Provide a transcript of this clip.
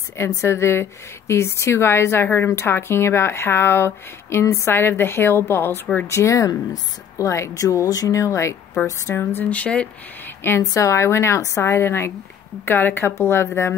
And so these two guys, I heard them talking about how inside of the hail balls were gems, like jewels, you know, like birthstones and shit. And so I went outside and I got a couple of them.